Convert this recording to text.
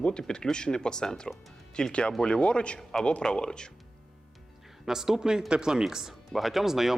Бути підключений по центру, тільки або ліворуч, або праворуч. Наступний тепломікс. Багатьом знайомий.